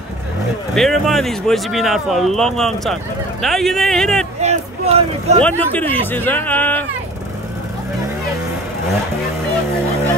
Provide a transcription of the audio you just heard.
Bear in mind, these boys have been out for a long, long time. Now you're there, hit it. Yes, boy. One look at it, he says, uh-uh.